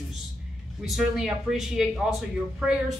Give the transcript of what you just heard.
We certainly appreciate also your prayers.